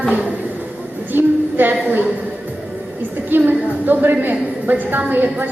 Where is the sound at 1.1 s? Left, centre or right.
Right.